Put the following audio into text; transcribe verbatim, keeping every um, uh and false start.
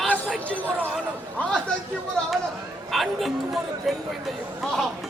ஆசைக்கு ஒரு ஆணும், ஆசைக்கு ஒரு ஆணும், அன்புக்கு ஒரு பெண் குழந்தையும். ஆஹா.